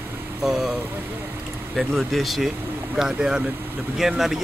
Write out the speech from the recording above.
That little diss shit. Goddamn, the beginning of the year.